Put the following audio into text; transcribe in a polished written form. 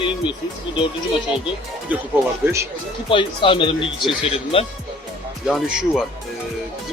Yenilmiyorsunuz. Bu dördüncü maç oldu. Bir de kupa var 5. Kupayı saymadım, lig için söyledim ben. Yani şu var. Bizim